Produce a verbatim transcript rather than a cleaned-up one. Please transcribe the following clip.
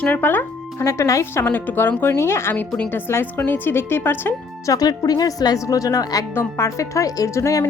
পালা। এখন একটা নাইফ সামান্য একটু গরম করে নিয়ে আমি পুডিংটা স্লাইস করে নিয়েছি। দেখতেই পারছেন, চকলেট পুডিংয়ের স্লাইসগুলো যেন একদম পারফেক্ট হয়, এর জন্যই আমি।